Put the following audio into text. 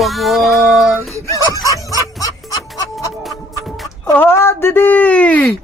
ও দিদি।